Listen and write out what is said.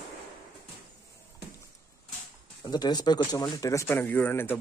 అంత టెర్రస్ పైకి వచ్చామంటే టెర్రస్ పైన వ్యూ అండి ఎంత.